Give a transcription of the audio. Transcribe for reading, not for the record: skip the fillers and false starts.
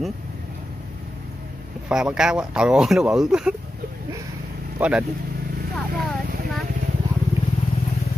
Pha bắn cá quá, trời ơi nó bự. Quá đỉnh.